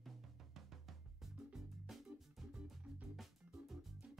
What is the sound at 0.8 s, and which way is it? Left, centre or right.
Music, centre.